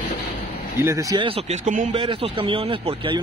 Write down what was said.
Y les decía eso, que es común ver estos camiones porque hay